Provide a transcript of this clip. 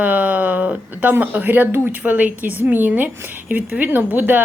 Там грядуть великі зміни, і відповідно буде.